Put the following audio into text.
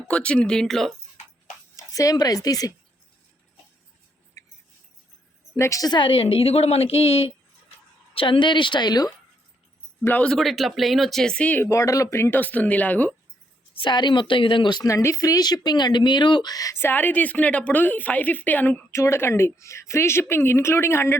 వచ్చింది దీంట్లో. Same price తీసి. నెక్స్ట్ శారీ అండి. ఇది కూడా మనకి చందేరి స్టైలు. బ్లౌజ్ కూడా ఇట్లా ప్లెయిన్ వచ్చేసి బార్డర్లో ప్రింట్ వస్తుంది ఇలాగు. శారీ మొత్తం ఈ విధంగా వస్తుందండి. ఫ్రీ షిప్పింగ్ అండి. మీరు శారీ తీసుకునేటప్పుడు 550 అని చూడకండి. Free shipping including 100.